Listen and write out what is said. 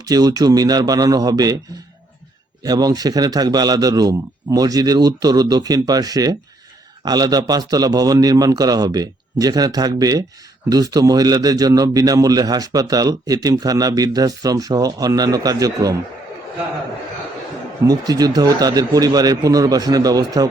সবচেয়ে উঁচু মিনার বানানো হবে এবং সেখানে থাকবে আলাদা রুম। মসজিদের উত্তর ও দক্ষিণ পার্শ্বে আলাদা পাঁচতলা ভবন নির্মাণ করা হবে, যেখানে থাকবে দুস্থ মহিলাদের জন্য বিনামূল্যে হাসপাতাল, এতিমখানা, বৃদ্ধাশ্রম সহ অন্যান্য কার্যক্রম। মুক্তিযোদ্ধা ও তাদের পরিবারের পুনর্বাসনের ব্যবস্থাও।